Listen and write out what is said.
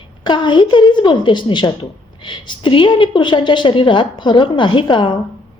काहीतरीच बोलतेस निशा तू. स्त्री आणि पुरुषांच्या शरीरात फरक नाही का?